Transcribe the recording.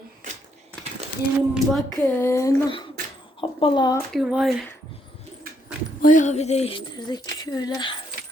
Gelin bakın. Hoppala yuvayı bayağı bir değiştirdik şöyle.